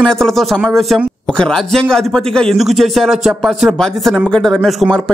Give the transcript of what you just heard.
నేతలతో సమావేశం ఒక రాజ్యాంగ అధిపతిగా ఎందుకు చేశారో చెప్పాల్సిన బాధ్యత నిమ్మగడ్డ రమేష్ కుమార్.